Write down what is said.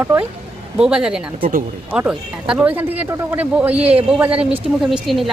অটোয় বউবাজারে নামছি। টোটো করে? অটোয়। তারপর ওইখান থেকে টোটো করে বউবাজারে মিষ্টি মুখে মিষ্টি নিলাম।